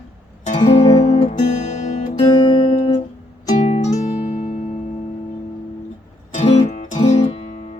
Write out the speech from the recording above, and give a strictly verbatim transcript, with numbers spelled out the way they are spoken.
(no speech)